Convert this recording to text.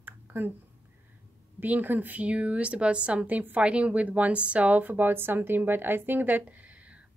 Being confused about something, fighting with oneself about something. But I think that